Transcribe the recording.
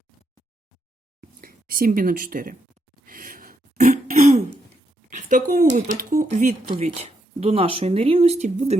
7 пі на 4. В такому випадку відповідь до нашої нерівності буде.